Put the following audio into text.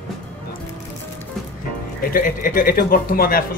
এটা বর্তমানে আসলে।